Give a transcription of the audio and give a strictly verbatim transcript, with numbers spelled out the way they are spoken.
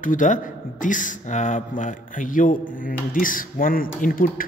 To the this yo this one input.